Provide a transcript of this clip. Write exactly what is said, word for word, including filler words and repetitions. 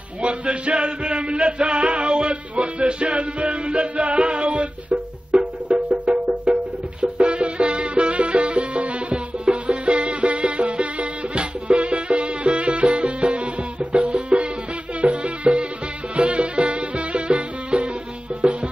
وەختە شاد بم لە تاوت، وەختە شاد بم لە تاوت.